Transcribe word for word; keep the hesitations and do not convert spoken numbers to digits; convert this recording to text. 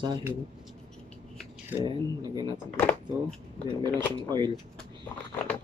Basahin. Then, lagyan natin dito. Then, meron siyang oil.